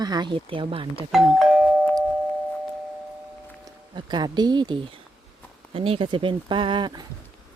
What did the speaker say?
มาหาเห็ดแถวบ้านจ้ะพี่น้อง อากาศดีดี อันนี้ก็จะเป็นป่า